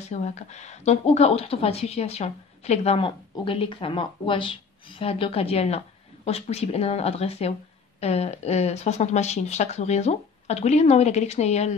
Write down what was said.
هكا. Donc au cas où تحطوا في هاد situation في l'examen وقال لك زعما واش في هاد le cas ديالنا واش possible اننا ن adresser يو 60 machines في chaque sous-réseau، غتقول ليه non. الا قال لك شنو هي.